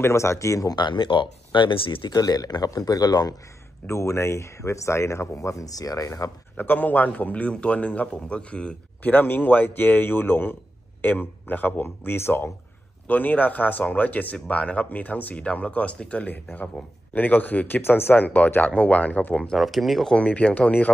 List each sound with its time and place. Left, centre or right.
0.0 s speech: left
2.1 s speech: left
3.8 s speech: left
6.5 s speech: left
9.1 s speech: left
13.0 s speech: left
19.5 s speech: centre
20.1 s speech: left